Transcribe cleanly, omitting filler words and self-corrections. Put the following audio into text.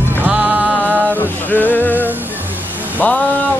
Аршын.